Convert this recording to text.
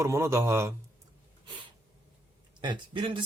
Hormona daha. Evet, birincisi.